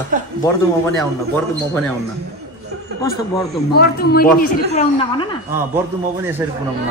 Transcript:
बर्तु म पनि आउन्न, बर्तु म पनि आउन्न। कस्तो बर्तु? बर्तु मैले यसरी पुऱ्याउन्न भन न। बर्तु म पनि यसरी पुऱ्याउन्न।